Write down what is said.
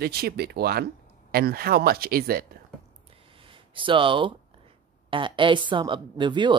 The cheapest one, and how much is it? So, as some of the viewers.